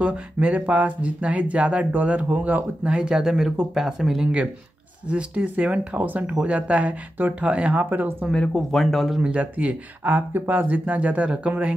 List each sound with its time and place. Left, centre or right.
0.0 s speech: right
1.9 s speech: right
2.9 s speech: centre
5.1 s speech: right
6.0 s speech: right
7.7 s speech: right
8.7 s speech: centre
9.2 s speech: right